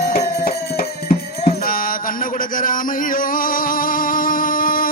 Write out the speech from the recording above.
నా కన్న కొడుక రామయ్యో.